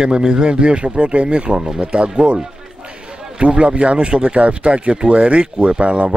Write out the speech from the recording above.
Με 0-2 στο πρώτο ημίχρονο, με τα γκολ του Βλαβιανού στο 17 και του Ερίκου, επαναλαμβάνω.